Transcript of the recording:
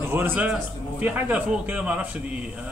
غرزه في حاجة فوق كده ما أعرفش دي إيه.